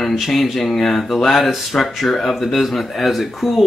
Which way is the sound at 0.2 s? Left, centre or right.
Centre.